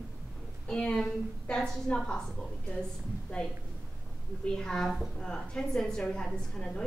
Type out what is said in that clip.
And that's just not possible because like if we have 10 sensor, we have this kind of noise.